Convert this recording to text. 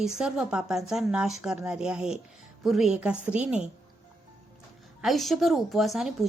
सर्व पापांचा नाश करणारी आहे. पूर्वी एका स्त्रीने आयुष्यभर उपवास आणि पूजा.